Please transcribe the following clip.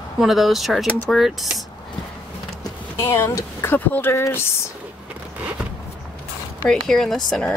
One of those charging ports and cup holders right here in the center.